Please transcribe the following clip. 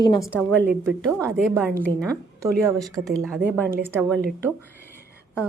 ಸ್ಟವ್ವಲ್ಲಿ ಇಟ್ಬಿಟ್ಟು ಅದೇ ಬಾಣಲಿನ ತೊಳೆಯೋ ಅವಶ್ಯಕತೆ ಇಲ್ಲ, ಅದೇ ಬಾಣಲಿ ಸ್ಟವ್ವಲ್ಲಿಟ್ಟು.